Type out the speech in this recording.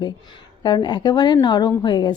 কারণ একেবারে নরম হয়ে গেছে।